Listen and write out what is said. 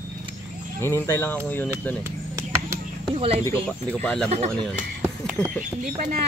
Hinihintay lang akong unit doon eh. Yung kulay pink. Hindi ko pa alam kung ano yun. Hindi pa na.